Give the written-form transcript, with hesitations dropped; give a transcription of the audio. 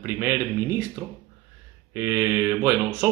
Primer ministro. Bueno, son